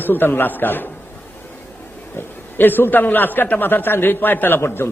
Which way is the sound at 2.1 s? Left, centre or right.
Left.